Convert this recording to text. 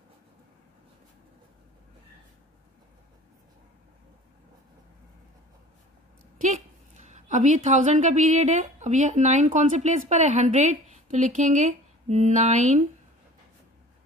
ठीक, अब ये 1000 का पीरियड है। अब ये 9 कौन से प्लेस पर है, 100, तो लिखेंगे 9।